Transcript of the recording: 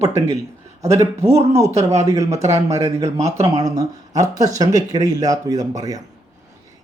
പ്പെട്ടെങ്കിൽ അതിന്റെ പൂർണ്ണ ഉത്തരവാദികൾ മെത്രാന്മാരെ നിങ്ങൾ മാത്രമാണെന്ന് അർത്ഥശങ്കയ്ക്കിടയില്ലാത്ത വിധം പറയാം.